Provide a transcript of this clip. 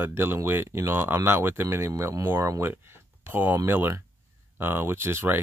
Dealing with, you know, I'm not with them anymore. I'm with Paul Miller, which is right.